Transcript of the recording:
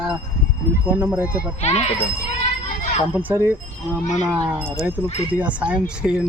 మీ phone number అయితే పెడతాను. Compulsory మన రైతులకు కొద్దిగా సాయం చేయండి.